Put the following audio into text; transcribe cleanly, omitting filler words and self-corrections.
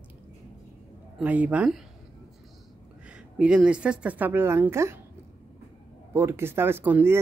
Ahí van. Miren, esta está blanca porque estaba escondida.